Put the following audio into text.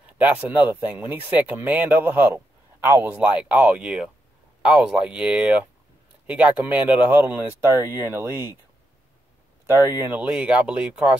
That's another thing. When he said command of the huddle, I was like, oh, yeah. I was like, yeah. He got command of the huddle in his third year in the league. Third year in the league, I believe Carson.